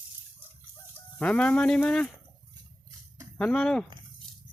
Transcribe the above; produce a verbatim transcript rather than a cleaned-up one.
มามามานี่มานะ หันมาเร็ว